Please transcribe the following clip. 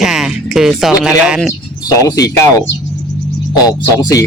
ค่ะ คือซองละล้าน 249ออก24